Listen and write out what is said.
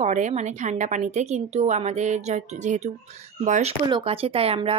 করে, মানে ঠান্ডা পানিতে, কিন্তু আমাদের যেহেতু বয়স্ক লোক আছে তাই আমরা।